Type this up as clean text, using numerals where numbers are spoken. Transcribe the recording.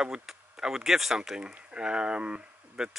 I would give something, but